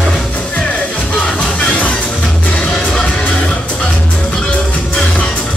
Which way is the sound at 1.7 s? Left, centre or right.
Left.